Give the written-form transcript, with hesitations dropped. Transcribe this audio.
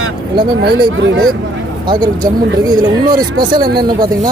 எல்லாமே மயிலை பிரீடு, பார்க்குறதுக்கு ஜம்முன்னு இருக்குது. இதில் இன்னொரு ஸ்பெஷல் என்னென்னு பார்த்தீங்கன்னா.